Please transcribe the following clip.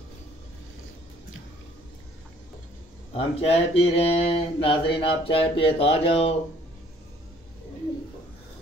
हम चाय पी रहे हैं नाजरीन, आप चाय पिए तो आ जाओ।